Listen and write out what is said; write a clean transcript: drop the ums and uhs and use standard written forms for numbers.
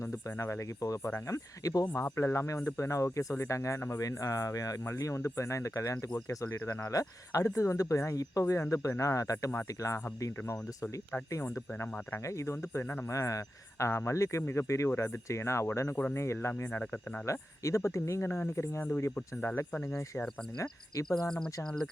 வந்து இப்போ என்ன விலகி போக போகிறாங்க. இப்போது மாப்பிள்ளை எல்லாமே வந்து இப்போ என்ன ஓகே சொல்லிட்டாங்க. நம்ம மல்லியும் வந்து இப்போ என்ன இந்த கல்யாணத்துக்கு ஓகே சொல்லிட்டதுனால அடுத்தது வந்து இப்போ என்ன இப்போவே வந்து இப்போ என்ன தட்டு மாற்றிக்கலாம் அப்படின்ற மாதிரி வந்து சொல்லி தட்டையும் வந்து இப்போ என்ன மாற்றுறாங்க. இது வந்து இப்போ என்ன நம்ம மல்லிக்கு மிகப்பெரிய ஒரு அதிர்ச்சி. ஏன்னா உடனுக்குடனே எல்லாமே நடக்கிறதுனால. இதை பற்றி நீங்கள் என்ன நினைக்கிறீங்க? அந்த வீடியோ பிடிச்சிருந்தா லைக் பண்ணுங்கள், ஷேர் பண்ணுங்கள். இப்போ தான் நம்ம சேனலுக்கு.